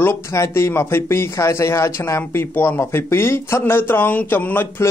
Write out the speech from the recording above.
លុបថ្ងៃទី22ខែសីហាឆ្នាំ2022 ស្ថិតនៅត្រង់ចំណុចភ្លើ